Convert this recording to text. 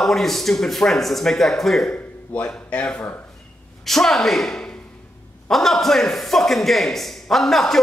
One of your stupid friends, let's make that clear. Whatever. Try me! I'm not playing fucking games. I'll knock your